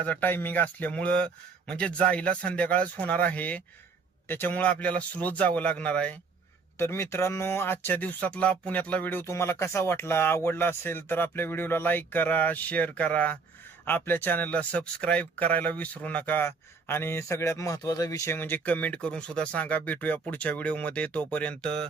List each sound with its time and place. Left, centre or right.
0.0 s speech: centre